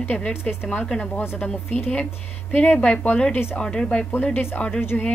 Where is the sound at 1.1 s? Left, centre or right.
Left.